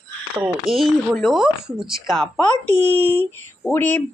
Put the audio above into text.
তো এই হলো ফুচকা পার্টি। ওরে।